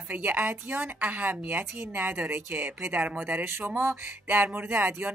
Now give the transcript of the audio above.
ادیان اهمیتی نداره که پدر مادر شما در مورد ادیان.